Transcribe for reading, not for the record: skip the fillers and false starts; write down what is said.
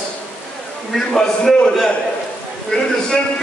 We must know that we are the same.